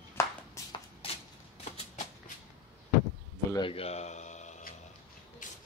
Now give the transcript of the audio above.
Bulaga.